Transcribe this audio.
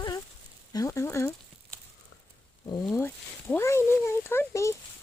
เอา เอา เอา โอ้ย ว้าย นี่ไงก้อนนี่